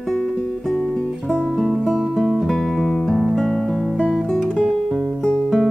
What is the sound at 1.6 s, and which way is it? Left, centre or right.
Guitar, centre.